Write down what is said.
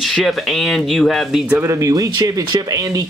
And you have the WWE Championship and the